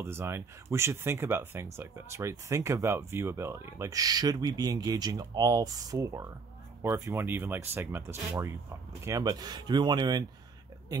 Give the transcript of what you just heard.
Design, we should think about things like this, right? Think about viewability. Like, should we be engaging all four? Or if you want to even like segment this more, you probably can, but do we want to